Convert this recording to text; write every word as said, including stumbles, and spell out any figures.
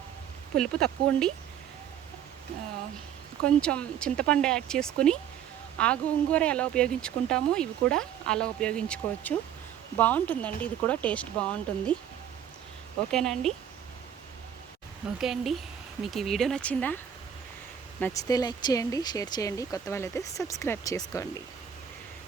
పులుపు తక్కువ ఉండి కొంచెం చింతపండు యాడ్ చేసుకుని ఆ గోంగూర ఎలా ఉపయోగించుకుంటామో ఇవి కూడా అలా ఉపయోగించుకోవచ్చు. బాగుంటుందండి, ఇది కూడా టేస్ట్ బాగుంటుంది. ఓకేనండి. ఓకే అండి, మీకు ఈ వీడియో నచ్చిందా? నచ్చితే లైక్ చేయండి, షేర్ చేయండి, కొత్త వాళ్ళైతే సబ్స్క్రైబ్ చేసుకోండి.